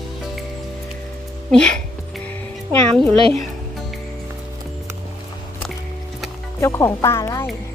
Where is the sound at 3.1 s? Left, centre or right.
Right.